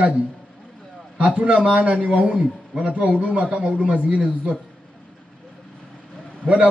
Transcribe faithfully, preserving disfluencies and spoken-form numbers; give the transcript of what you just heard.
Hatuna maana ni wahuni, wanatoa huduma kama huduma zingine zozote. Boda.